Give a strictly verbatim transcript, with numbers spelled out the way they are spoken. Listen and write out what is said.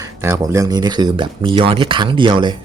นะครับผมเรื่องนี้นี่คือแบบมีย้อนแค่ครั้งเดียวเลย